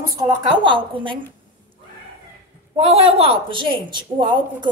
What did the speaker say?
Vamos colocar o álcool, né? Qual é o álcool, gente? O álcool que eu